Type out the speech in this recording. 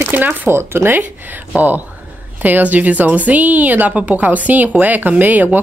Aqui na foto, né? Ó, tem as divisãozinhas, dá pra pôr calcinha, cueca, meia, alguma